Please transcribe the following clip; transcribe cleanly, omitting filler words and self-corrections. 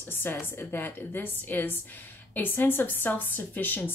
Says that this is a sense of self-sufficiency.